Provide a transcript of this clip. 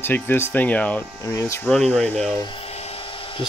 Take this thing out. I mean, it's running right now. Just